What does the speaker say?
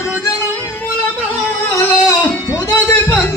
జనముల సుదది.